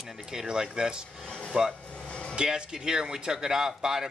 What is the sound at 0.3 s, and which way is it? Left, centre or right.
A man's voice, right.